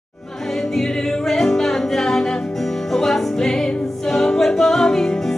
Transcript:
My beauty red bandana was playing so well.